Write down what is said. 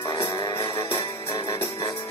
(no speech)